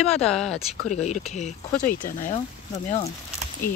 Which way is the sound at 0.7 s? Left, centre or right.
Left.